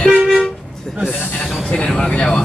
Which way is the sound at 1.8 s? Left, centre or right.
Left.